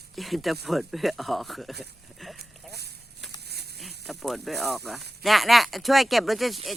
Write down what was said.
จะปวดไม่ออก จะปวดไม่ออกเหรอเนี่ยช่วยเก็บแล้วจะ